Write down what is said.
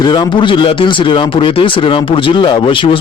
श्रीरामपूर जिल्ह्यातील श्रीरामपूर येथे श्रीरामपूर जिल्हा व शिव.